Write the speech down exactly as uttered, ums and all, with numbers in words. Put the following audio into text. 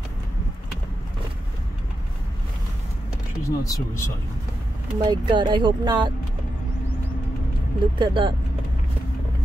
She's not suicidal. Oh my God, I hope not. Look at that.